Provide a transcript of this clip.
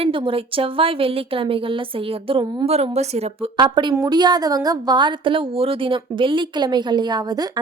2 முறை செவ்வாய் வெள்ளிக்கிழமைகள்ல செய்யறது ரொம்ப ரொம்ப சிறப்பு. அப்படி முடியாதவங்க வாரத்துல ஒரு தினம் வெள்ளிக்கிழமைகளையாவது.